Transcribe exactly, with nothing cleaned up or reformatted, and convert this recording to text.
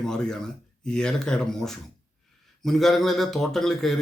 മാറുകയാണ് ഈ ഏലക്കായുടെ മോഷണം. മുൻകാലങ്ങളിലെ തോട്ടങ്ങളിൽ കയറി.